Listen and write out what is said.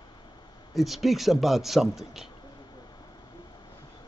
It speaks about something.